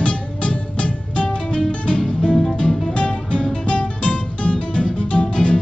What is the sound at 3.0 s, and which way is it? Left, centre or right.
Guitar, left.